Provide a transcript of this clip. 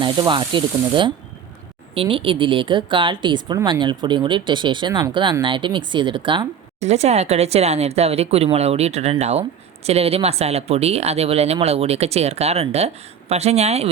നന്നായിട്ട് വാട്ടിയെടുക്കുന്നത്. ഇനി ഇതിലേക്ക് 1/4 ടീസ്പൂൺ മഞ്ഞൾപ്പൊടിയും കൂടി ഇട്ട ശേഷം നമുക്ക് നന്നായിട്ട് മിക്സ് ചെയ്തെടുക്കാം. ചില ചായക്കടയിൽ ചില നേരത്തെ അവർ കുരുമുളക് പൊടി ഇട്ടിട്ടുണ്ടാവും, ചിലവർ മസാലപ്പൊടി അതേപോലെ തന്നെ മുളക് പൊടിയൊക്കെ ചേർക്കാറുണ്ട്. പക്ഷേ ഞാൻ